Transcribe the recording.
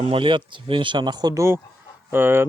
Амулет, він ще на ходу.